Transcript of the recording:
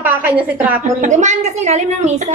Paka niya si Trapon. Dumaan kasi ilalim ng misa.